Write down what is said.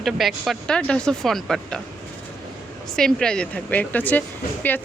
এটা ব্যাক পার্টটা, এটা হচ্ছে ফ্রন্ট পার্টটা, সেম প্রাইজে থাকবে। একটা হচ্ছে পেঁয়াজ।